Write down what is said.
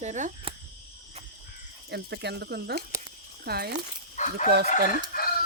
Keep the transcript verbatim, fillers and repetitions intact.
సరే, ఎంత కిందకుందో కాయ. ఇది కోస్తాను.